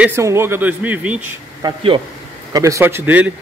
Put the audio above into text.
Esse é um Logan 2020, tá aqui, ó, o cabeçote dele.